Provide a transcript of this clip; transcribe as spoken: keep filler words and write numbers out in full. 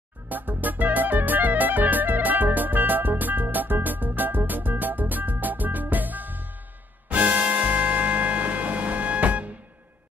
(no speech)